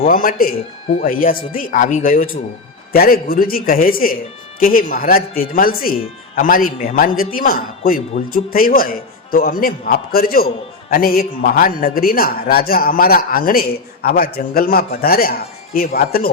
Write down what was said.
જોવા માટે હું અહીંયા સુધી આવી ગયો છું. ત્યારે ગુરુજી કહે છે કે હે મહારાજ તેજમાલસિંહ, અમારી મહેમાન ગતિમાં કોઈ ભૂલચૂક થઈ હોય તો અમને માફ કરજો અને એક મહાન નગરીના રાજા અમારા આંગણે આવા જંગલમાં પધાર્યા એ વાતનો.